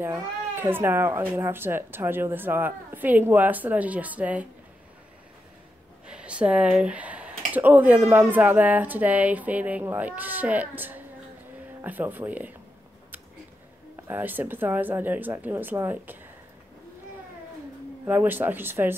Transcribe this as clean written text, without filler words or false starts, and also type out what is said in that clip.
Now, because now I'm going to have to tidy all this up. Feeling worse than I did yesterday. So, to all the other mums out there today feeling like shit, I feel for you. I sympathise, I know exactly what it's like. And I wish that I could just phone